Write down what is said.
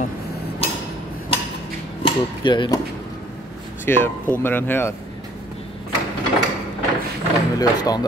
Få upp grejerna. Ska jag på med den här. Den lösstående.